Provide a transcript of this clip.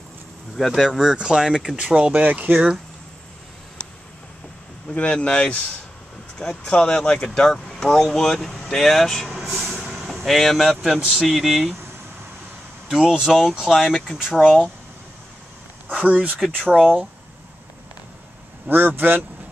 We've got that rear climate control back here. Look at that nice, I'd call that like a dark burlwood dash. AM, FM, CD, dual zone climate control, cruise control, rear vent.